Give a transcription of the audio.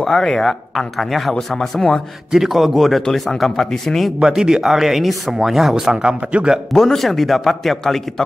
Area, angkanya harus sama semua. Jadi kalau gue udah tulis angka 4 di sini, berarti di area ini semuanya harus angka 4 juga. Bonus yang didapat tiap kali kita